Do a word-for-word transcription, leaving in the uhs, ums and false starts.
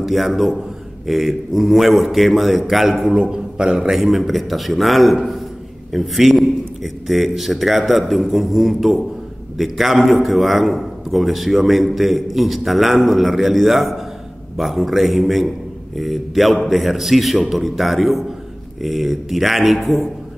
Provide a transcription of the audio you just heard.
Planteando eh, un nuevo esquema de cálculo para el régimen prestacional. En fin, este, se trata de un conjunto de cambios que van progresivamente instalando en la realidad bajo un régimen eh, de, de ejercicio autoritario, eh, tiránico.